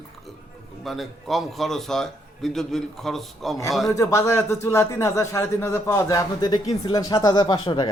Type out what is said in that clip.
মানে কম খরচ হয়, বিদ্যুৎ বিল খরচ কম হয়। এখন ওই যে বাজারে তো চুলা 3000 3500 পাওয়া যায়, আপনি তো এটা কিনছিলেন 7500 টাকা।